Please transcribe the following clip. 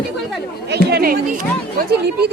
বলছি লিপি।